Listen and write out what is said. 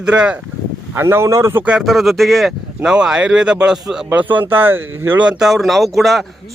ಇದ್ರೆ ಅನ್ನ ಉಣ್ಣೋರು ಸುಖ ಇರ್ತಾರೆ. ಜೊತೆಗೆ ನಾವು ಆಯುರ್ವೇದ ಬಳಸುವಂಥ ಹೇಳುವಂಥವ್ರು ನಾವು ಕೂಡ.